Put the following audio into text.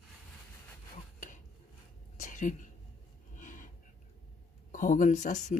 이렇게 체르니 거금 쌌습니다.